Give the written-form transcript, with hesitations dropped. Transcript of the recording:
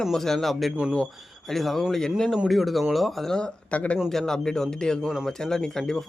நம்ம சேனலில் அப்டேட் பண்ணுவோம். அட்லீஸ்ட் அவங்கள என்னென்ன முடிவு எடுக்காங்களோ அதெல்லாம் டக்கு டக்கு நம்ம சேனலில் அப்டேட் வந்துகிட்டே இருக்கும். நம்ம சேனலை நீங்கள் கண்டிப்பாக.